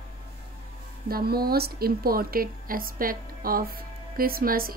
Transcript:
The most important aspect of Christmas.